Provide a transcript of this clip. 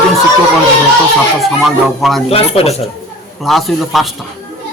শিক্ষক অন্তত এত ছাত্র সামাল দেওয়া, পড়ানি। ক্লাস কয়টা স্যার? ক্লাস হইল 5টা।